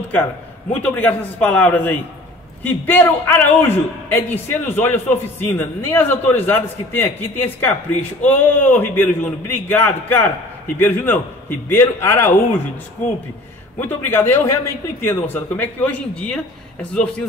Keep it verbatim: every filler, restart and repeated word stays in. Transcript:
Cara. Muito obrigado por essas palavras aí. Ribeiro Araújo, é de encher os olhos a sua oficina. Nem as autorizadas que tem aqui tem esse capricho. Ô, Ribeiro Júnior, obrigado, cara. Ribeiro Júnior não, Ribeiro Araújo, desculpe. Muito obrigado. Eu realmente não entendo, moçada, como é que hoje em dia essas oficinas